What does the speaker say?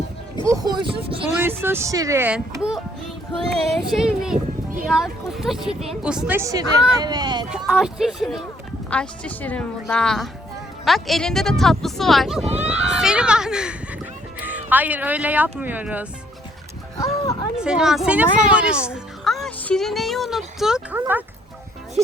Bu huysuz şirin. Huysuz Şirin. Bu şey mi? Ya usta şirin. Usta Şirin, evet. Aşçı şirin. Aşçı Şirin bu da. Bak elinde de tatlısı var. Seliman. Hayır, öyle yapmıyoruz. Aa, anne. Seliman senin favori. Aa, Şirine'yi unuttuk. Bak.